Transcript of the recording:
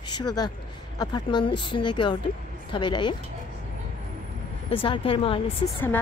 Şurada apartmanın üstünde gördüm tabelayı. Özalper Mahallesi Semel.